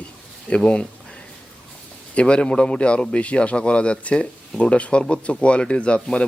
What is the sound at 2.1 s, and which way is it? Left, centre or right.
A man's voice, centre.